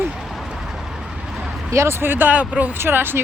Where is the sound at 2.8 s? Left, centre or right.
Right.